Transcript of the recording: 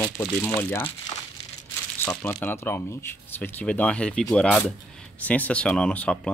Vão poder molhar sua planta naturalmente. Isso aqui vai dar uma revigorada sensacional na sua planta.